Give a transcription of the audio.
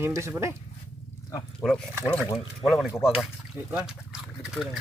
Himbis ba ni? Ah, wala mo ni kupaga. Di ba? Dito lang.